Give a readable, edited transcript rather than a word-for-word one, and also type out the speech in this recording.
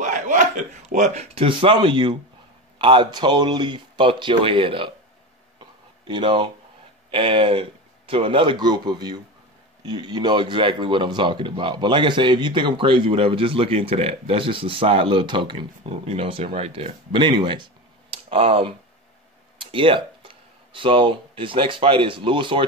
What? To some of you, I totally fucked your head up. You know? And to another group of you, you know exactly what I'm talking about. But like I said, if you think I'm crazy, whatever, just look into that. That's just a side little token, you know what I'm saying, right there. But anyways, yeah. So his next fight is Luis Ortiz.